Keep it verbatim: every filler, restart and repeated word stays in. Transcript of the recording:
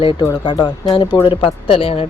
ഇട്ട് കൊടുക്കാം കേട്ടോ. ഞാനിപ്പോൾ ഇവിടെ ഒരു പത്ത് ഇലയാണ്.